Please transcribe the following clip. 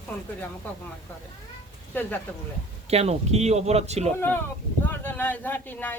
Phone করে আমাকে অপমান করে, চল যেতে বলে। কেন, কি অপরাধ ছিল কোনো আপনার? ঝগড়া নাই, ঝাঁটি নাই।